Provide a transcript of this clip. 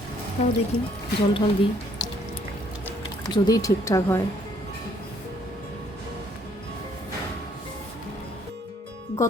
তাও দেখি জল টল দিই, যদি ঠিকঠাক হয়। গত